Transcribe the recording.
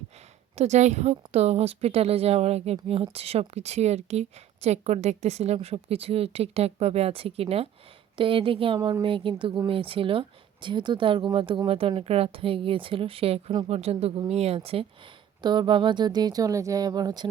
তো যাই হোক, তো হসপিটালে যাওয়ার আগে আমি হচ্ছে সব কিছুই আর কি চেক করে দেখতেছিলাম সব কিছু ঠিকঠাকভাবে আছে কি না। তো এদিকে আমার মেয়ে কিন্তু ঘুমিয়েছিল, যেহেতু তার ঘুমাতে ঘুমাতে অনেক রাত হয়ে গিয়েছিল, সে এখনও পর্যন্ত ঘুমিয়ে আছে। তো ওর বাবা যদি চলে যায় আবার হচ্ছে।